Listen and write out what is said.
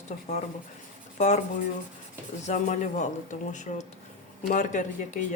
Фарбою замалювали, тому що от маркер, який я